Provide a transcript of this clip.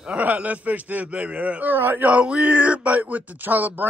All right, let's fix this baby up. All right, y'all, we're back with the Charlie Brown.